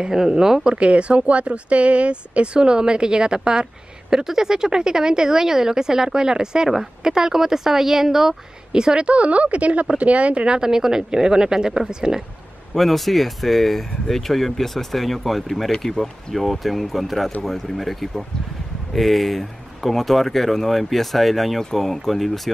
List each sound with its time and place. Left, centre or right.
0.0 s speech: centre
0.7 s speech: right; by 8.4 s centre
8.7 s a woman's voice: right
12.7 s speech: centre